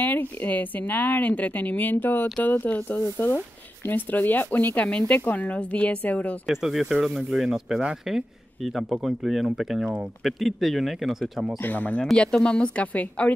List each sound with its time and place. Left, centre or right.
0.0 s speech: left
6.4 s speech: centre
11.6 s speech: left
12.0 s speech: centre